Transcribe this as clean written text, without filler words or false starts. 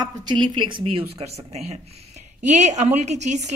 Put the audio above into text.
आप chilli flakes भी use कर सकते हैं। ये अमूल की चीज।